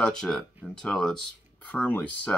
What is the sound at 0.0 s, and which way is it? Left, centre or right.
Speech, centre.